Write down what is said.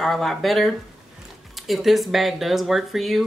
Are a lot better. If this bag does work for you,